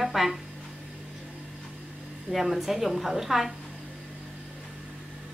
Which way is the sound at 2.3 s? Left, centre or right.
Centre.